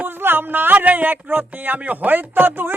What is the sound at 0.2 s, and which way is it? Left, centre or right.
A man's voice, right.